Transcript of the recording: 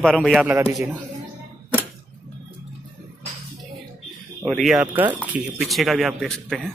पा रहा हूँ भैया, आप लगा दीजिए ना। और ये आपका की है, पीछे का भी आप देख सकते हैं।